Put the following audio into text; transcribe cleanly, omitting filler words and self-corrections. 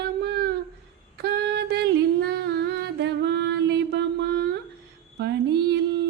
காதல் இல்லாத வாலிபமா, பணியில்.